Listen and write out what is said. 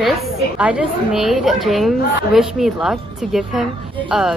I just made James wish me luck to give him a